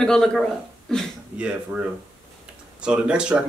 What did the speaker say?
Go look her up. Yeah, for real. So the next track.